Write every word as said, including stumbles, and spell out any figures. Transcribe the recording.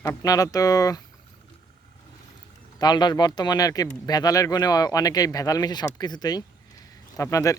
আপনারা তো তালরস বর্তমানে আর কি ভেজালের গুণে অ- অনেকেই ভেজাল মিশে সব কিছুতেই। তো আপনাদের।